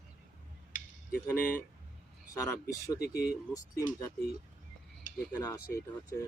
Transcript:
যেখানে সারা বিশ্ব থেকে মুসলিম জাতি যেখানে আসে, এটা হচ্ছে।